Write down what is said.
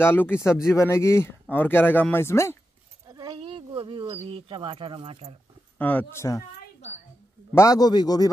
आलू की सब्जी बनेगी। और क्या रहेगा अम्मा इसमें? रही गोभी वोभी, टमाटर वमाटर। अच्छा, बा गोभी, गोभी।